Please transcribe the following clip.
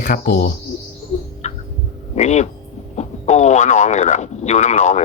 ครับปู่ นี่ ปู่หัวหนองนี่แหละอยู่น้ำหนอง